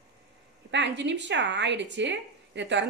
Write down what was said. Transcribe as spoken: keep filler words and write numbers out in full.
இப்போ அஞ்சு நிமிஷம் ஆயிடுச்சு. இதை திறந்து.